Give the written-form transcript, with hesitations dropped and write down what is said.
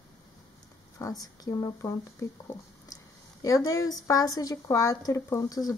Faço aqui o meu ponto picô. Eu dei o espaço de 4 pontos.